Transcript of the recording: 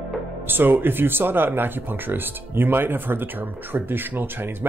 So if you've sought out an acupuncturist, you might have heard the term traditional Chinese